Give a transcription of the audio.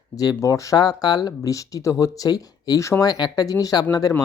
যে বর্ষাকাল, বৃষ্টি তো হচ্ছেই, এই সময় একটা জিনিস আপনাদের।